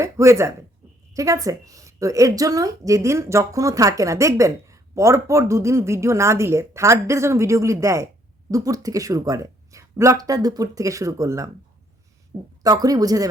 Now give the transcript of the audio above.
হয়ে যাবে, ঠিক আছে? তো এর জন্যই যেদিন যখনও থাকে না, দেখবেন পরপর দুদিন ভিডিও না দিলে থার্ড ডে যখন ভিডিওগুলি দেয় দুপুর থেকে শুরু করে, ব্লগটা দুপুর থেকে শুরু করলাম, তখনই বুঝে যাবেন।